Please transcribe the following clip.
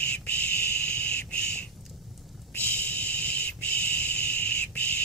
(no speech)